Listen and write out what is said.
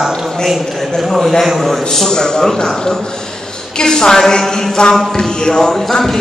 Mentre per noi l'euro è sopravvalutato, che fare il vampiro. Il vampiro.